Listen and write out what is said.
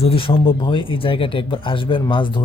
যদি সম্ভব হয় এই জায়গাটা একবার আসবেন, মাছ ধরে।